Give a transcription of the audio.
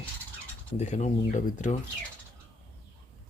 দেখে নাও মুন্ডা বিদ্রোহ।